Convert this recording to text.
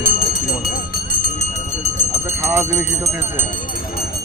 কি মনে করেন? আপনি খাওয়া জিনিসই তো খেয়েছে।